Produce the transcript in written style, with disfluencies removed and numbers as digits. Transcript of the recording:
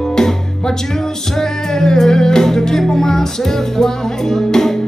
But you said to keep myself quiet.